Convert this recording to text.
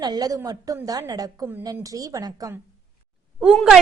நல்லது மட்டும்தான் நடக்கும். நன்றி, வணக்கம். உங்கள்.